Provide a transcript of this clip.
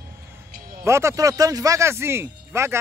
Volta trotando devagarzinho. Devagar.